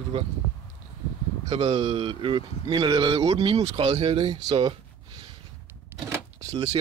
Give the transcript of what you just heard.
Det var. Har været, jeg mener, det har været 8 minusgrader her i dag, så lad os se.